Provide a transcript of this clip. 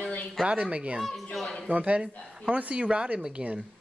Ride him again. You want to pet him? I want to see you ride him again.